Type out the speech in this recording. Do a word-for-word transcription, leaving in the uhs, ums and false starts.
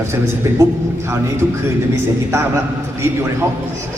เชิญเป็นศิลปินปุ๊บคราวนี้ทุกคืนจะมีเสียงกีตาร์มาละ lead อยู่ในห้อง